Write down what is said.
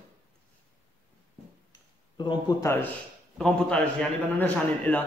Rempotage، rempotage يعني بدنا نرجع ننقلها.